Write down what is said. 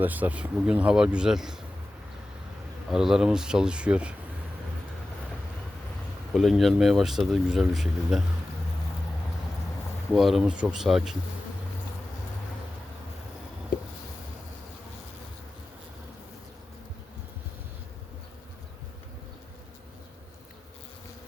Arkadaşlar bugün hava güzel. Arılarımız çalışıyor. Polen gelmeye başladı güzel bir şekilde. Bu arımız çok sakin.